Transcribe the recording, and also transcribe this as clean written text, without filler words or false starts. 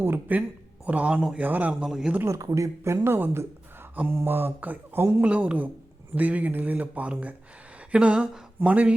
ஒரு பெண் ஒரு ஆணோ யாராக இருந்தாலும் எதிரில் இருக்கக்கூடிய பெண்ணை வந்து அம்மா, அக்கா அவங்கள ஒரு தெய்வீக நிலையில் பாருங்கள். ஏன்னா மனைவி.